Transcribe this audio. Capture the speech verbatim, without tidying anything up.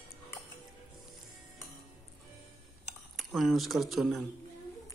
Wong wis kerjonan.